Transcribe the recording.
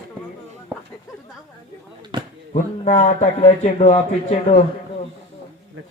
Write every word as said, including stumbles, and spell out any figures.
पुन्हा टाकलाय चेंडू, हा चेंडू.